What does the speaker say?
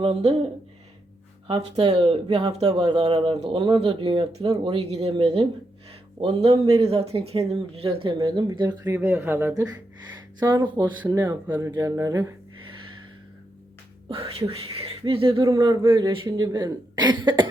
Bir hafta vardı aralarında. Onlar da düğün yaptılar. Oraya gidemedim. Ondan beri zaten kendimi düzeltemedim. Bir de gribe yakaladık. Sağlık olsun, ne yapalım canlarım. Oh, çok şükür. Bizde durumlar böyle. Şimdi ben